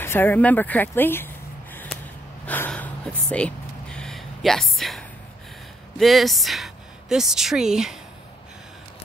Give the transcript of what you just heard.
If I remember correctly, let's see. Yes, this tree.